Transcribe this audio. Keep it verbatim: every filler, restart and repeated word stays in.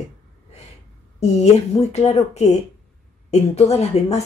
Y es muy claro que en todas las demás